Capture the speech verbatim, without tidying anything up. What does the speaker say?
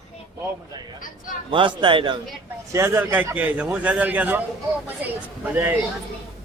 બહુ મજા આવી. મસ્ત આઈટમ. સેજલ કઈક કહે છે. હું સેજલ કે છો? મજા આવી.